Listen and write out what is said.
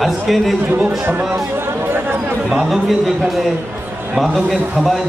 আজকের এই যুবক সমাজ মাদকে, যেখানে মাদকের থাবায়।